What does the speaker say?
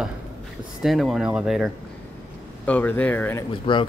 The standalone elevator over there, and it was broken.